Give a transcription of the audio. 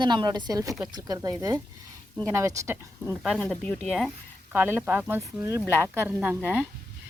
இது நம்மளோட செல்ஃபுக்கு வச்சுருக்கிறது. இது இங்கே நான் வச்சுட்டேன். இங்கே பாருங்கள் இந்த பியூட்டியை. காலையில் பார்க்கும்போது ஃபுல் பிளாக்காக இருந்தாங்க.